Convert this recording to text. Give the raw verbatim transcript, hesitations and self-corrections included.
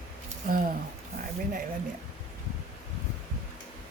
เออหายไปไหนแล้วเนี่ย